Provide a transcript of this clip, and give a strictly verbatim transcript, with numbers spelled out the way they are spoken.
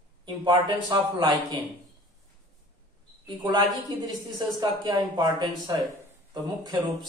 Importance of lichen, ecology की दृष्टि से इसका क्या इंपॉर्टेंस है, तो मुख्य रूप।